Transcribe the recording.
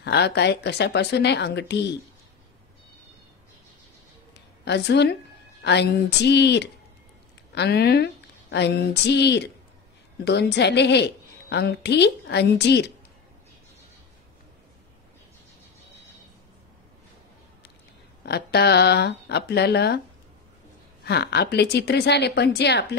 हा काय कशापासून आहे? अंगठी. अजून अंजीर, अंजीर, दोन झाले हे, अंगठी अंजीर. आता आपल्याला हा आपले चित्र झाले, पण जे आपल्या